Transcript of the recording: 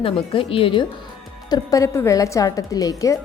നമുക്ക് ഈ ഒരു തൃപ്പരപ്പ് വെള്ളച്ചാട്ടത്തിലേക്ക്